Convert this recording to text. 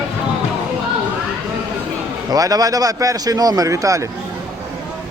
Давай, давай, давай, перший номер, Віталій.